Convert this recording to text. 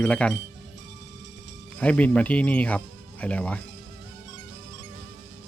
แล้วกัน ให้บินมาที่นี่ครับ อะไรวะ